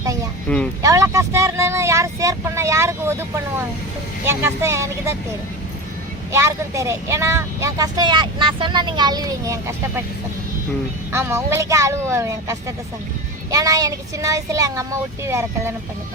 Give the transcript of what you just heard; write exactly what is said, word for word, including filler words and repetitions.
ஐயா. ம். எவ்வளோ கஷ்டம் இருந்தாலும் யாரும் ஷேர் பண்ணா யாருக்கு உதவி பண்ணுவாங்க? என் கஷ்டம் எனக்கு தான் தெரியும், யாருக்கும் தெரியும். ஏன்னா என் கஷ்டம் யா நான் சொன்னா நீங்கள் அழுவீங்க. என் கஷ்டப்பட்டு சொன்னேன். ம். ஆமாம், உங்களுக்கே அழுவு வரும் என் கஷ்டத்தை சொன்னேன். ஏன்னா எனக்கு சின்ன வயசுல எங்கள் அம்மா விட்டு வேற கல்யாணம் பண்ணி.